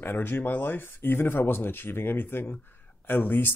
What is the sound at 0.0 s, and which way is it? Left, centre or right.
Speech, left.